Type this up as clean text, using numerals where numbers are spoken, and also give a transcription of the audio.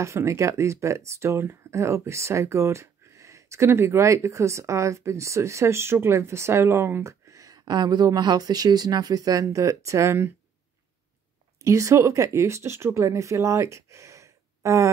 Definitely get these bits done. It'll be so good. It's going to be great because I've been so struggling for so long with all my health issues and everything that you sort of get used to struggling, if you like.